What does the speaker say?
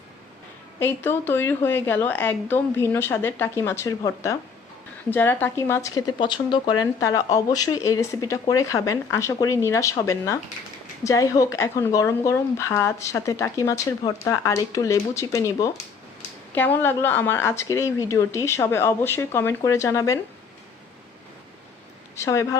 এই তো তৈরি হয়ে গেল একদম ভিন্ন স্বাদের টাকি মাছের ভর্তা। যারা টাকি মাছ খেতে পছন্দ করেন তারা অবশ্যই এই রেসিপিটা করে খাবেন, আশা করি নিরাশ হবেন না। যাই হোক, এখন গরম গরম ভাত, সাথে টাকি মাছের ভর্তা আর একটু লেবু চিপে নিব। কেমন লাগলো আমার আজকের এই ভিডিওটি সবাই অবশ্যই কমেন্ট করে জানাবেন। সবাই ভালো।